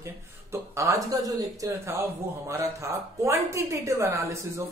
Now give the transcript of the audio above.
है, तो आज का जो लेक्चर था वो हमारा था quantitative analysis of.